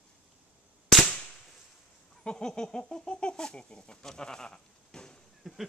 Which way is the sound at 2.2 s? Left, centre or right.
Centre.